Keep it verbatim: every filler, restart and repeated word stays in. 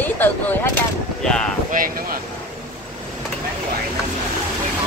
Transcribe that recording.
Từ người hết trơn. Dạ. Quen đúng không? Bán hoài nên là quen.